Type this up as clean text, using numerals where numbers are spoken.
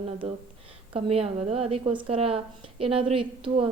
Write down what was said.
ಅನ್ನೋದು ಕಮ್ಮಿ ಆಗೋದು. ಅದಕ್ಕೋಸ್ಕರ ಏನಾದರೂ ಇತ್ತು.